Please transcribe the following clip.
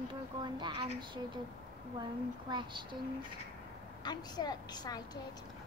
We're going to answer the worm questions. I'm so excited.